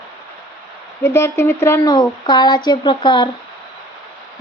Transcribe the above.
विद्यार्थी मित्रांनो, काळाचे प्रकार.